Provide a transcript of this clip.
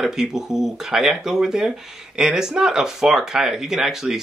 Of people who kayak over there, and it's not a far kayak. You can actually